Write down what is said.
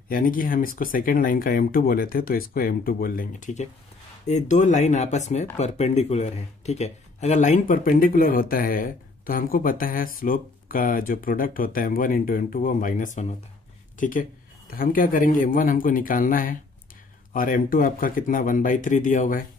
यानी कि हम इसको सेकेंड लाइन का m2 बोले थे तो इसको m2 बोल लेंगे, ठीक है। ये दो लाइन आपस में परपेंडिकुलर है, ठीक है। अगर लाइन परपेंडिकुलर होता है तो हमको पता है स्लोप का जो प्रोडक्ट होता है m1 into m2 वो -1 होता है, ठीक है। तो हम क्या करेंगे, m1 हमको निकालना है और m2 आपका कितना 1/3 दिया हुआ है।